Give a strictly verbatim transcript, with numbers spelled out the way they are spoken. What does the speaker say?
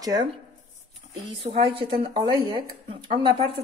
I słuchajcie, ten olejek, on ma bardzo